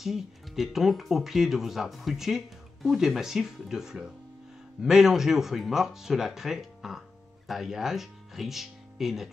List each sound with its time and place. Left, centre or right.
0.0 s speech: centre